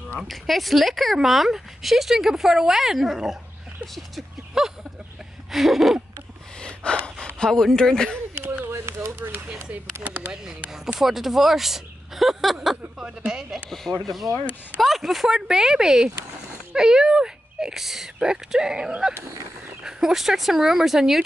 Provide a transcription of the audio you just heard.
It's liquor, Mom. She's drinking before the wedding. I wouldn't drink. What do you do when the wedding's over and you can't say before the wedding anymore? Before the divorce. Before the baby. Before the divorce. Oh, before the baby. Are you expecting? We'll start some rumors on YouTube.